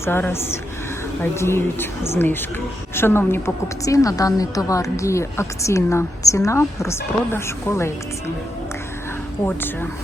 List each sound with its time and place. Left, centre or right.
0.0 s a woman's voice: centre